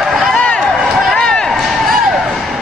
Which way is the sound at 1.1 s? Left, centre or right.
Centre.